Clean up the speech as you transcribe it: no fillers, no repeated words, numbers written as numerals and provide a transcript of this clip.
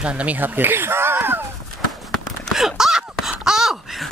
Hold on, let me help you. Oh! Oh!